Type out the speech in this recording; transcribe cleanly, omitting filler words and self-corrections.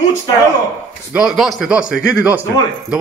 Mučite, alo! Dosti je, dosti je, Gidi, dosti je. Dovolj.